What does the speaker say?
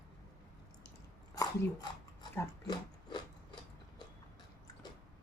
ผักขี้ริ้ว ตับพี่น้อง